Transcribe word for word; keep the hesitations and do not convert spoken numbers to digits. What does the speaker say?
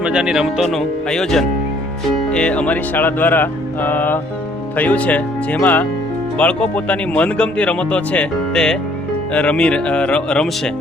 મજાની રમતોનું આયોજન એ અમારી શાળા દ્વારા અ, થયું છે, જેમાં બાળકો પોતાની મનગમતી રમતો છે તે રમી અ, ર- રમશે.